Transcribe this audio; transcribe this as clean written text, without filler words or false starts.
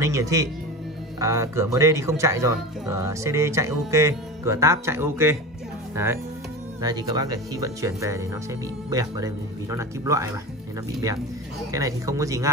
Hình hiển thị. Cửa MD thì không chạy rồi, cửa CD chạy ok, cửa tab chạy ok. Đấy. Đây thì các bác để khi vận chuyển về thì nó sẽ bị bẹp vào đây vì nó là kim loại mà nên nó bị bẹp. Cái này thì không có gì ngại.